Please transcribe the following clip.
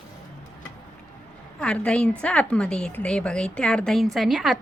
अर्धा इंच आतमध्ये घेतलं. हे बघा, इथे अर्धा इंच आणि आत.